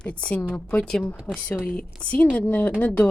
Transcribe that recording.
Ціню. Потім ось і ціни недорого.